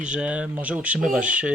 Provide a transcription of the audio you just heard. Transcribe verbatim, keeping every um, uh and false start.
Że może utrzymywać.